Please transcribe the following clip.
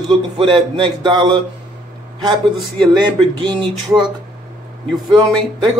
Looking for that next dollar, happens to see a Lamborghini truck. You feel me? They're